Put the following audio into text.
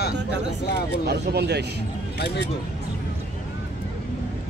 1250।